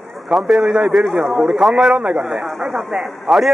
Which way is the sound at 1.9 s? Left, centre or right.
Right.